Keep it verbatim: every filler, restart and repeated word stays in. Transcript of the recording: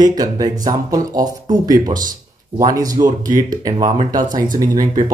Taken the example of two papers. One is your GATE Environmental Science and Engineering paper.